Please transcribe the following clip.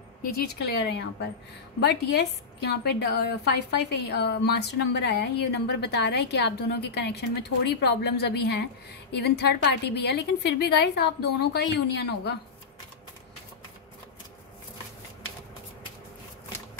ये चीज़ क्लियर है यहाँ पर। बट येस, यहाँ पे 55 मास्टर नंबर आया है, ये नंबर बता रहा है कि आप दोनों के कनेक्शन में थोड़ी प्रॉब्लम्स अभी हैं, even third party भी है, लेकिन फिर भी गाइस आप दोनों का ही यूनियन होगा।